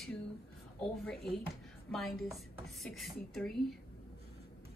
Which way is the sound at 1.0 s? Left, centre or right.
Centre.